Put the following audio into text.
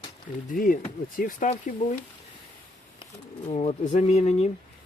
Дві оці вставки були, от, замінені.